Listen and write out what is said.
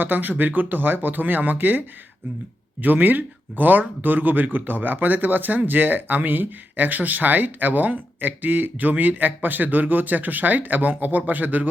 শতাংশ বের করতে হয়, প্রথমে আমাকে জমির গড় দৈর্ঘ্য বের করতে হবে। আপনারা দেখতে পাচ্ছেন যে আমি 160 এবং একটি জমির এক পাশে দৈর্ঘ্য হচ্ছে 160 এবং অপর পাশের দৈর্ঘ্য।